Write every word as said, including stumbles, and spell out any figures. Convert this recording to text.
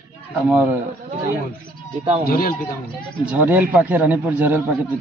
ଆମର ଝରିଏଲ ପାଖେ, ରାଣୀପୁର ଝରିଏଲ ପାଖେ।